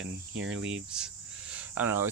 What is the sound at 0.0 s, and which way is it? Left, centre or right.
Speech, right.